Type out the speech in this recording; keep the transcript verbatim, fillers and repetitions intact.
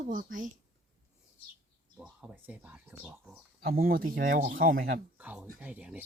บอกไผ บอกเข้าไปใส่บาตรก็บอกโลด เอามึงงวดที่แล้วของเข้าไหมครับ เขาได้แดงได้